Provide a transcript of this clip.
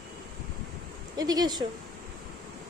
এদিকে এসো।